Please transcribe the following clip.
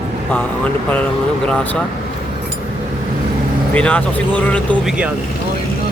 Ang ano pala ng ano, grasa. Pinasok siguro ng tubig yan. Oh, yun.